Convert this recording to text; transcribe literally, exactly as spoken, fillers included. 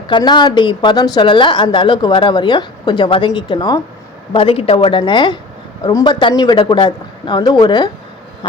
கண்ணாடி பதம்னு சொல்லலை, அந்த அளவுக்கு வர வரையும் கொஞ்சம் வதங்கிக்கணும். வதக்கிட்ட உடனே ரொம்ப தண்ணி விடக்கூடாது. நான் வந்து ஒரு.